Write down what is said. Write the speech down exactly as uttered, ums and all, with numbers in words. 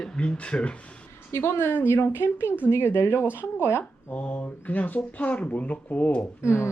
민트. 이거는 이런 캠핑 분위기를 내려고 산 거야? 어, 그냥 소파를 못 놓고 그냥.